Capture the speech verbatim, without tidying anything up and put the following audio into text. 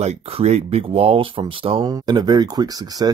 Like create big walls from stone in a very quick succession.